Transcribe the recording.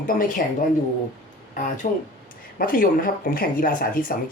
ต้องไปแข่งตอนอยู่ ช่วง มัธยมนะครับ ผมแข่งกีฬาสาธิตสามัค